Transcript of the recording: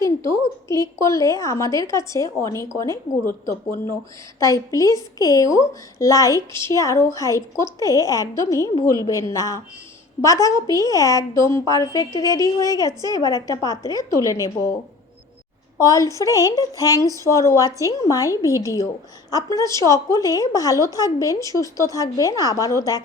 কিন্তু ক্লিক করলে আমাদের কাছে অনেক অনেক গুরুত্বপূর্ণ। তাই প্লিজ কেউ লাইক, শেয়ার ও হাইপ করতে একদমই ভুলবেন না। বাঁধাকপি একদম পারফেক্ট রেডি হয়ে গেছে। এবার একটা পাত্রে তুলে নেব। All friend, thanks for watching my video. আপনারা সকলে ভালো থাকবেন, সুস্থ থাকবেন। আবারও দেখা।